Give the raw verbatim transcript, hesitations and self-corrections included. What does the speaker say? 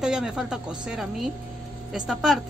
Todavía me falta coser a mí esta parte.